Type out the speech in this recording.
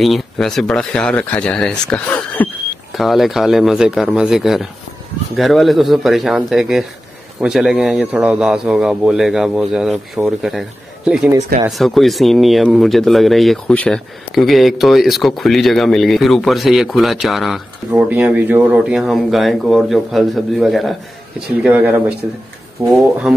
गई हैं। वैसे बड़ा ख्याल रखा जा रहा है इसका। खा ले खा ले, मज़े कर मज़े कर। घर वाले दोस्तों परेशान थे कि वो चले गए हैं, ये थोड़ा उदास होगा, बोलेगा, बहुत ज़्यादा शोर करेगा, लेकिन इसका ऐसा कोई सीन नहीं है। मुझे तो लग रहा है ये खुश है, क्योंकि एक तो इसको खुली जगह मिल गई, फिर ऊपर से ये खुला चारा, रोटियां भी, जो रोटियां हम गाय को और जो फल सब्जी वगैरह के छिलके वगैरह बचते थे वो हम।